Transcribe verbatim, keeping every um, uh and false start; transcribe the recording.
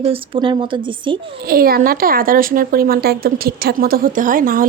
স্পুনের মতো দিছি। এই রান্নাটায় আদা রসুনের পরিমাণটা একদম ঠিকঠাক মতো হতে হয়, না হলে।